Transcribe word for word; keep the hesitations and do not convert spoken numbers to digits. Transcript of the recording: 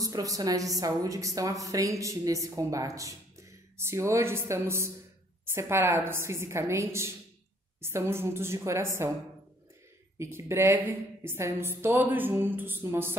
Os profissionais de saúde que estão à frente nesse combate. Se hoje estamos separados fisicamente, estamos juntos de coração. E que breve estaremos todos juntos numa só